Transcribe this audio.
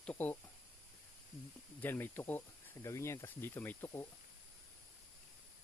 Tuko. Diyan may tuko. Sa gawin yan, tapos dito may tuko.